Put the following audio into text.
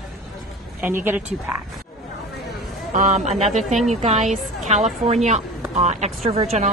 And you get a 2-pack. Another thing, you guys, California extra virgin